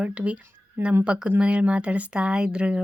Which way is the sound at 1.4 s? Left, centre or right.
Right.